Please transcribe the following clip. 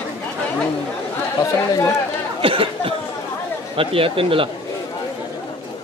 පස්සෙන් ඉන්න. කට්ටිය ඈත් වෙන්න වෙලා.